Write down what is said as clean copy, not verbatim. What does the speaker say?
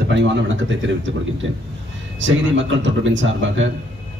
பணிவான வணக்கத்தை தெரிவித்துக் கொள்கின்றேன். செய்தி மக்கள் தொடர்பின் சார்பாக.